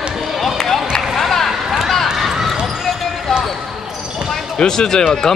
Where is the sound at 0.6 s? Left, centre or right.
Centre.